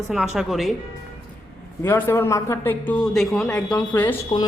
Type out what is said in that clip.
আশা করি। ভিউয়ার্স, এবার মাঠঘাটটা একটু দেখুন, একদম ফ্রেশ, কোনো